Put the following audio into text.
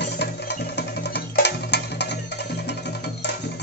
(no speech)